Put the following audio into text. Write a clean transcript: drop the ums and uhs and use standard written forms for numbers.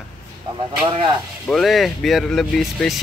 Tambah telur nggak? Boleh, biar lebih spesial.